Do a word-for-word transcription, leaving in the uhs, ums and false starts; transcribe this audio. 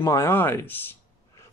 My eyes.